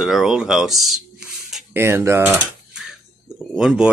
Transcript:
At our old house, and one boy.